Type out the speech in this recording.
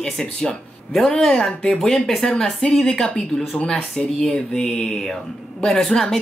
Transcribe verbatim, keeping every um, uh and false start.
Excepción. De ahora en adelante voy a empezar una serie de capítulos o una serie de... Bueno, es una